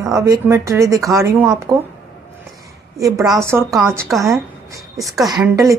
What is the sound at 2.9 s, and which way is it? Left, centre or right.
Speech, centre.